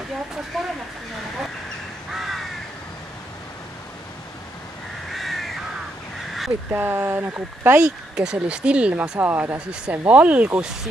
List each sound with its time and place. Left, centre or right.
0.5 s speech: centre
2.1 s crow: centre
5.1 s crow: centre
6.7 s speech: right
7.8 s speech: centre
9.2 s speech: right